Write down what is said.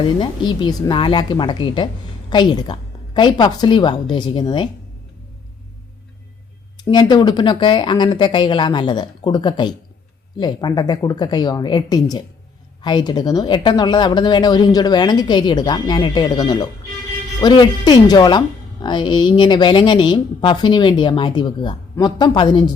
അതിന് ഈ പീസ് നാലാക്കി മടക്കിയിട്ട് കൈ എടുക്കാം. കൈ പഫ് സ്ലീവാണ് ഉദ്ദേശിക്കുന്നത്. ഇങ്ങനത്തെ ഉടുപ്പിനൊക്കെ അങ്ങനത്തെ കൈകളാണ് നല്ലത്. കുടുക്കക്കൈ അല്ലേ, പണ്ടത്തെ കുടുക്കക്കൈ. 8 ഇഞ്ച് ഹൈറ്റ് എടുക്കുന്നു. 8 എന്നുള്ളത് അവിടെ നിന്ന് വേണേൽ 1 ഇഞ്ചോട് വേണമെങ്കിൽ കയറ്റി എടുക്കാം. ഞാൻ 8 എടുക്കുന്നുള്ളൂ. ഒരു 8 ഇഞ്ചോളം ഇങ്ങനെ വിലങ്ങനെയും പഫിന് വേണ്ടിയാണ് മാറ്റി വെക്കുക. മൊത്തം 15.